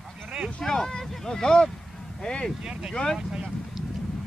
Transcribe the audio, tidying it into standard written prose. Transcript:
Lucio. What's up? Hey, you good?